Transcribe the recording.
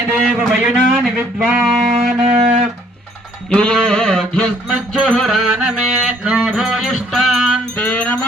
దేవ వయునాని విద్వాన్ యుయోధ్యస్మజ్జుహురానమే నో భూయిష్టాంతే నమో.